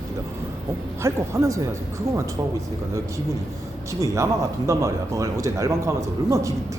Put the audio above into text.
어? 할 거 하면서 해야지. 그거만 처하고 있으니까 내가 기분이 야마가 돈단 말이야. 어제 날방카하면서 얼마나 기분이.